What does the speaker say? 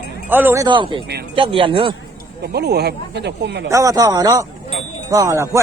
เอาลูกในท้องสิ แม่น จักเดือนเหรอ ก็บ่รู้ครับ เขาเจ้าคมมาหรอก แต่ว่าท้องอะเนาะ ครับ ท้องอะล่ะ